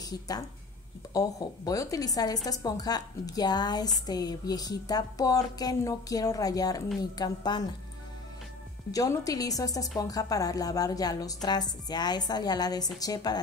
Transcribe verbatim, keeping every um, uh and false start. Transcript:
Viejita. Ojo, voy a utilizar esta esponja ya este, viejita porque no quiero rayar mi campana. Yo no utilizo esta esponja para lavar ya los trastes, ya esa ya la deseché para